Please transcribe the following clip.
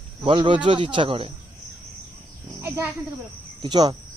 বল, রোজ রোজ ইচ্ছা করে। এই যা এখান থেকে বেরো। তুই চ।